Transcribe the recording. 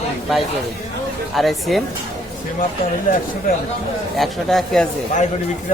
পাইকারি। আর এই সিম? সিম আপনার হইলে 100 টাকা। 100 টাকা কেজি। পাইকারি বিক্রি।